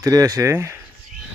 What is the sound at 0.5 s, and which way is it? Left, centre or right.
Speech, right.